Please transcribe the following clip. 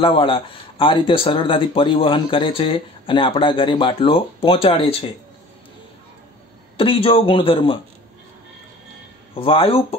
વાળા આ રીતે સરળતાથી પરિવહન કરે છે અને આપણા ઘરે બાટલો પહોંચાડે છે. ત્રીજો ગુણધર્મ, વાયુ.